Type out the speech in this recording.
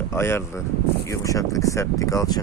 Ayarlı, yumuşaklık, sertlik, alçak.